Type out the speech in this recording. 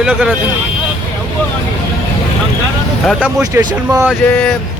રતનપુર સ્ટેશનમાં જે.